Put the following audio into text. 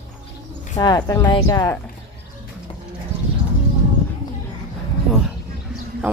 ค่ะจังไดก็ โอ้